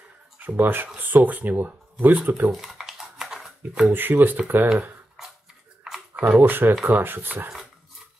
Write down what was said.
Чтобы аж сок с него выступил. И получилась такая хорошая кашица.